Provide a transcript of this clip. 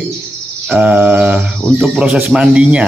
Untuk proses mandinya.